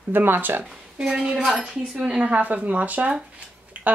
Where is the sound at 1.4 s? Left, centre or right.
Centre.